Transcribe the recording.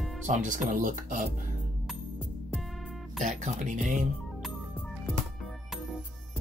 So I'm just going to look up that company name.